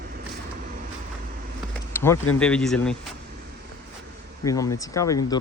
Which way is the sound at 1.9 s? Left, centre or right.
Centre.